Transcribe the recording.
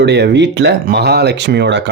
வீட்டில் மகாலட்சுமியோட.